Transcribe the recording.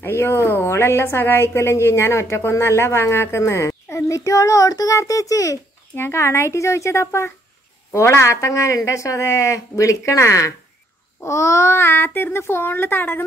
അയ്യോ, ഓളെല്ലാം സഹായിക്കുമല്ലോ ചെയ്യും. ഞാൻ ഒറ്റക്കൊന്നല്ല പാങ്ങാക്കുന്ന്. എന്നിട്ട് ഓള് ഓർത്തു കാർത്തിയേച്ചി, ഞാൻ കാണായിട്ട് ചോദിച്ചതപ്പാ. ഓളാത്തങ്ങാനുണ്ടോ ശോതേ, വിളിക്കണാ? ഓ, ആത്തിരുന്ന് ഫോണില് തടകുന്ന.